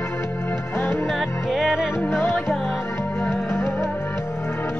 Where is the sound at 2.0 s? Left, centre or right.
Left.